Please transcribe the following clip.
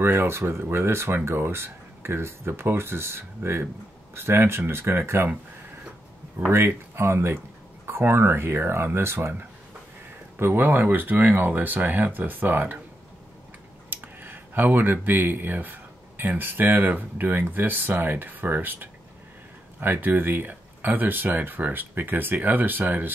Rails where this one goes, because the post is, the stanchion is going to come right on the corner here on this one. But while I was doing all this, I had the thought, how would it be if instead of doing this side first, I do the other side first, because the other side is